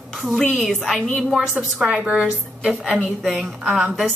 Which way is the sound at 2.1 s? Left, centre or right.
Centre.